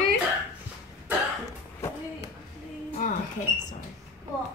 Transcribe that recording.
Oh, okay, sorry. What?